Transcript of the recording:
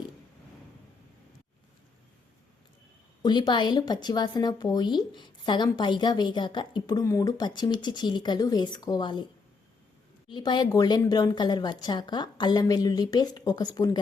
ఉల్లిపాయలు పచ్చివాసన పోయి సగం పైగా వేగాక ఇప్పుడు 3 పచ్చిమిర్చి చీలికలు వేసుకోవాలి. ఉల్లిపాయ golden brown colour వచ్చాక అల్లం వెల్లుల్లి పేస్ట్, 1 స్పూన్.